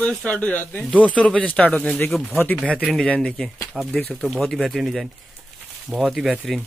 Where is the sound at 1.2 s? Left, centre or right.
Centre.